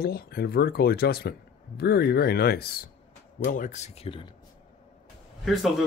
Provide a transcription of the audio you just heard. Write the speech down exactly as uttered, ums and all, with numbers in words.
And vertical adjustment. Very, very nice. Well executed. Here's the little